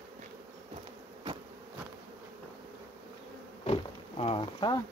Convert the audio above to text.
Aha.